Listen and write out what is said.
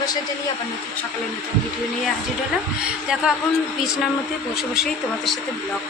জানিয়ে আবার নতুন সকালে নতুন ভিডিও নিয়ে হাজির হলাম। দেখো এখন বিছানার মধ্যে বসে বসেই তোমাদের সাথে ব্লগ।